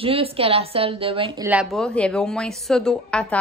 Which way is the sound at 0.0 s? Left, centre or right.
Right.